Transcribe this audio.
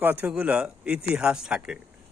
কতগুলো ইতিহাস থাকে।